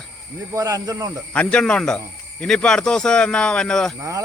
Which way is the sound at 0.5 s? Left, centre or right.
Right.